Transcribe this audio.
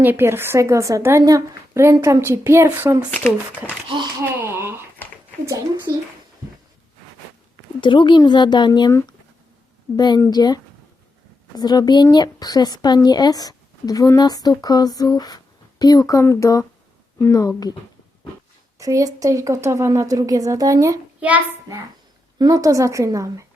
Pierwszego zadania wręczam Ci pierwszą stówkę. Hehe. Dzięki. Drugim zadaniem będzie zrobienie przez pani S 12 kozłów piłką do nogi. Czy jesteś gotowa na drugie zadanie? Jasne. No to zaczynamy.